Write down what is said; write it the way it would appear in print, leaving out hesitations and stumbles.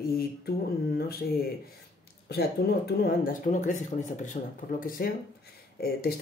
Y tú no sé, o sea, tú no andas, tú no creces con esta persona, por lo que sea, te